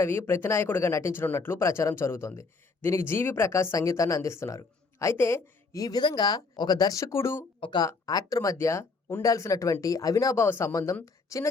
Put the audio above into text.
రవి ప్రతినాయకుడిగా నటించనున్నట్లు ప్రచారం జరుగుతోంది. దీనికి జీవి ప్రకాష్ సంగీతాన్ని అందిస్తున్నారు. అయితే ఈ విధంగా ఒక దర్శకుడు ఒక యాక్టర్ మధ్య ఉండాల్సినటువంటి అవినాభావ సంబంధం చిన్న